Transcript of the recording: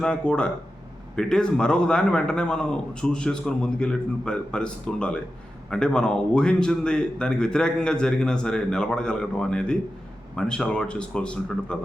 కూడా పెట్టేసి మరొక దాన్ని వెంటనే మనం చూస్ చేసుకొని ముందుకెళ్ళేటువంటి పరిస్థితి ఉండాలి. అంటే మనం ఊహించింది దానికి వ్యతిరేకంగా జరిగినా సరే నిలబడగలగడం అనేది మనిషి అలవాటు చేసుకోవాల్సినటువంటి ప్రధాన.